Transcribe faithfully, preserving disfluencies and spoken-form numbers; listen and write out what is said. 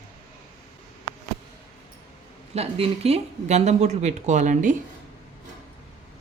ఇట్లా దీనికి గంధం బొట్లు పెట్టుకోవాలండి.